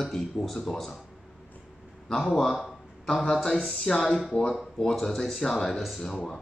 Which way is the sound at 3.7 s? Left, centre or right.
Centre.